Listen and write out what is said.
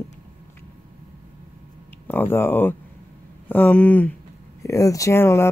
Although, the channel up.